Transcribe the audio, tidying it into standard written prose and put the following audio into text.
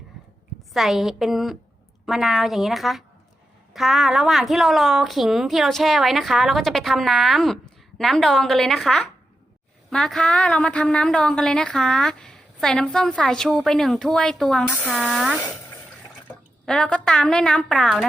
ใส่เป็น มะนาวอย่างนี้นะคะ ค่ะ ระหว่างที่เรารอขิงที่เราแช่ไว้นะคะ เราก็จะไปทำน้ำดองกันเลยนะคะ มาค่ะ เรามาทำน้ำดองกันเลยนะคะ ใส่น้ำส้มสายชูไป1ถ้วยตวงนะคะ แล้วเราก็ตามด้วยน้ำเปล่านะ